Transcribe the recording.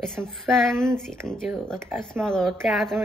With some friends, you can do like a small little gathering.